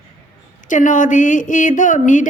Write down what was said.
ကျွန်တော်သည် ဤသို့မြည်တ